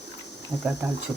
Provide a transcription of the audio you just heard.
அதுக்காக தாளிச்சு.